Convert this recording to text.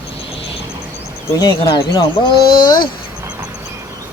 ตัวใหญ่ขนาดพี่น้องเบ้ย